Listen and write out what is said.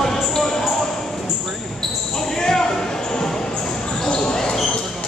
Oh, yeah!